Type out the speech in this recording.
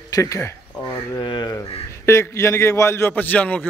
ठीक है। और एक यानी कि एक वायल जो है 25 जानवरों की।